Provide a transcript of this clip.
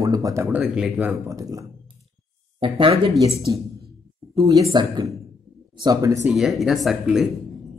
ஒன்று பார்த்தா கூட அதுக்கு ரிலேட்டிவாக நம்ம பார்த்துக்கலாம். A tangent ST to a circle. So அப்போ என்ன செய்யுங்க, இதான் சர்க்கிள்.